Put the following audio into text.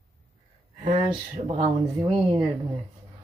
Hash brown زوين البنات.